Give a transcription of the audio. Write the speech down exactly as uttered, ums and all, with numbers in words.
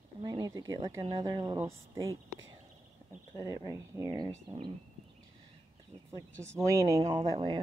I might need to get like another little stake and put it right here or something. 'Cause it's like just leaning all that way.